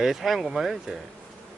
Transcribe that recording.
사양고마요 이제.